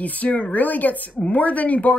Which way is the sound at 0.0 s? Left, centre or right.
Left.